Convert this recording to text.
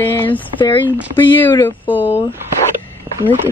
It's very beautiful. Look at